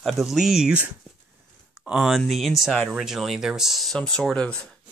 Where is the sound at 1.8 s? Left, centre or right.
Centre.